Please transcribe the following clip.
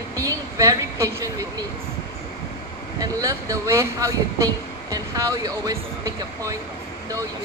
Being very patient with me and love the way how you think and how you always make a point, though you.